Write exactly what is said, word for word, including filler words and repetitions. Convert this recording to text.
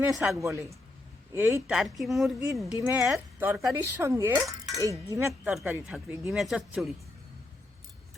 শাক বলে। এই টার্কি মুরগির ডিমের তরকারির সঙ্গে এই গিমের তরকারি থাকবে, গিমে চচ্চড়ি।